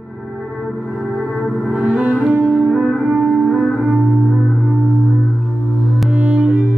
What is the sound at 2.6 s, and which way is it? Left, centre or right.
Music, centre.